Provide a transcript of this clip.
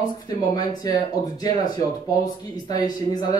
W tym momencie oddziela się od Polski i staje się niezależnym.